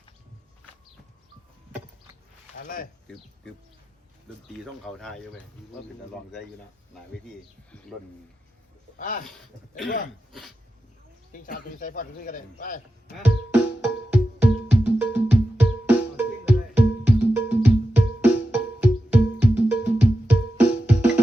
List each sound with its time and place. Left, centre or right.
2.6 s speech: left
4.6 s speech: centre
9.0 s speech: left
11.3 s speech: left
13.2 s music: centre